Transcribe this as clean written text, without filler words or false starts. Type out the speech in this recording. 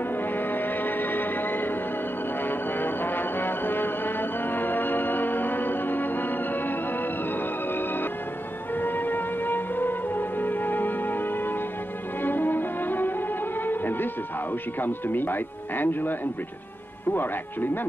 And this is how she comes to meet Angela and Bridget, who are actually members.